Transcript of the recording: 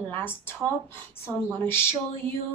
Last top. So I'm gonna show you.